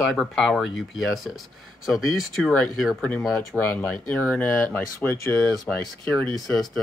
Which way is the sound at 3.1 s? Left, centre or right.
Left.